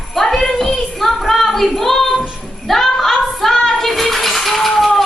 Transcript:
Повернись на правый бок, дам овса тебе мешок.